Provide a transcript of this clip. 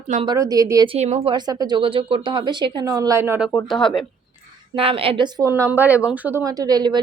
নাম্বারও দিয়ে দিয়েছি। ইমো হোয়াটসঅ্যাপে যোগাযোগ করতে হবে, সেখানে অনলাইন অর্ডার করতে হবে। নাম, address, phone number এবং শুধুমাত্র ডেলিভারি।